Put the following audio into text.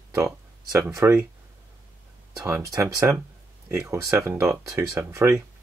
7.73 times 10% equals 7.273.